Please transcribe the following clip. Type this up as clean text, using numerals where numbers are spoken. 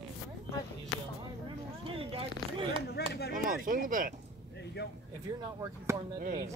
Come on, swing the bat. There you go. If you're not working for him that day, he's